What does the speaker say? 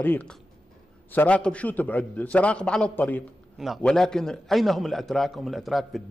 سراقب شو تبعد؟ سراقب على الطريق. نعم. ولكن أين هم الأتراك؟ هم الأتراك في.